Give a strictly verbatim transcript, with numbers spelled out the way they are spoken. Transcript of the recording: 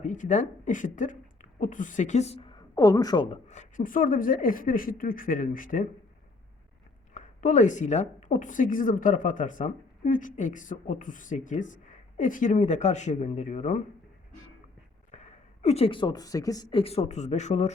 ikiden eşittir otuz sekiz olmuş oldu. Şimdi soruda bize F bir eşittir üç verilmişti. Dolayısıyla otuz sekizi de bu tarafa atarsam üç eksi otuz sekiz, F yirmiyi de karşıya gönderiyorum. üç eksi otuz sekiz eksi otuz beş olur.